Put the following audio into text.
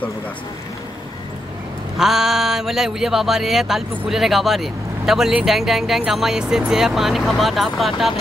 হ্যাঁ বলে উড়ে বাবা রে তাল পুকুরে রে গাবা রে। তা বললি ড্যাং ড্যাং ড্যাং জামাই এসেছে, পান খাবা ডাব কাটা।